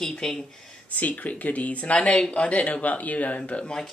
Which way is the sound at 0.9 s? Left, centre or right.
Left.